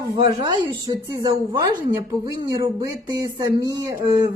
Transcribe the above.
Вважаю, що ці зауваження повинні робити самі.